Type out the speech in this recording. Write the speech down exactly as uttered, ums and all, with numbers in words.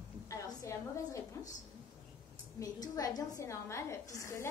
Alors c'est la mauvaise réponse, mais tout va bien, c'est normal, puisque là,